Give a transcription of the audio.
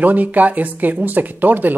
Irónica es que un sector de